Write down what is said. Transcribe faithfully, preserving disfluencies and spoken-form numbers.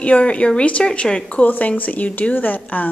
Your, your research or cool things that you do that um,